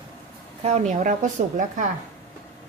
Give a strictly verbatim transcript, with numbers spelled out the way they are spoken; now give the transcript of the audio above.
ข้าวเหนียวเราก็สุกแล้วค่ะ